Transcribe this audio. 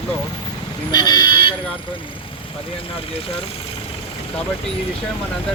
లో నిన్న స్పీకర్ గారితో 15 నాడు చేశారు. కాబట్టి ఈ విషయం మనందరి.